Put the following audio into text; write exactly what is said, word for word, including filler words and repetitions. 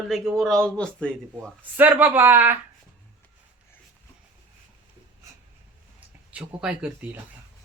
म्हणलं की उरावच बसतंय ते पोर. सर बाबा, चोको काय करते?